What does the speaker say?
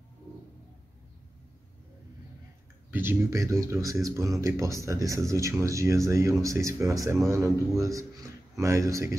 Pedir mil perdões pra vocês por não ter postado esses últimos dias aí. Eu não sei se foi uma semana ou duas, mas eu sei que